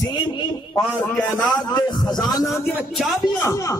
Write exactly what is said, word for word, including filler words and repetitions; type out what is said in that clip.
और कायनात दे खजाना दियां चाबियां।